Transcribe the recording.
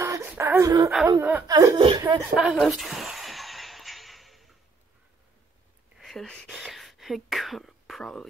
Probably.